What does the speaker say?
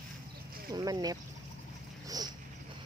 มันเหน็บ